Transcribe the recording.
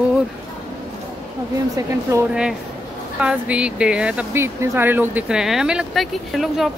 और अभी हम सेकंड फ्लोर है। आज वीक डे है तब भी इतने सारे लोग दिख रहे हैं। हमें लगता है कि लोग जॉब।